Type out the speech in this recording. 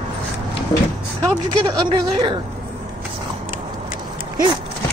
How'd you get it under there? Here.